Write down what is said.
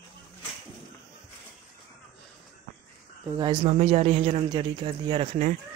तो guys mummy जा रही हैं जन्म दिहाड़ी का दिया रखने।